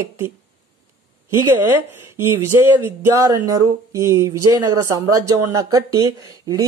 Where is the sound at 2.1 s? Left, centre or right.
Centre.